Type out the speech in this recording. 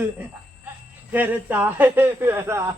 फिर चाहे मेरा।